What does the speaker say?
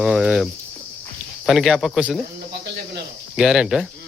పనికి ఏ పక్క వస్తుంది? గ్యారెంటీ.